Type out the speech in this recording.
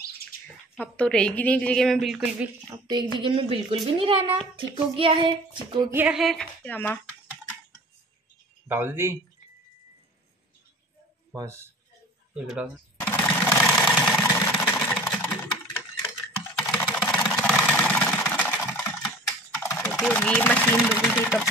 अब तो रहेगी नहीं एक जगह में बिल्कुल भी, अब तो एक जगह में बिल्कुल भी नहीं रहना। ठीक हो गया है, ठीक हो गया है। क्या माँ? डाल दी बस एक डाल। होगी मशीन बिल्कुल ठीक।